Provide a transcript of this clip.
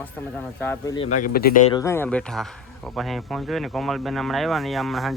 મસ્ત મજાનો ચા પી લઈએ. બાકી બધી ડાયરો છે અહીંયા બેઠા. પપ્પા અહીં ફોન જોઈને કોમલબેન હમણાં આવ્યા ને એ હમણાં.